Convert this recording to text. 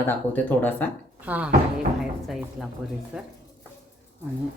दाखवते थोडासा. हा आहे बाहेरचा इथला परिसर आणि.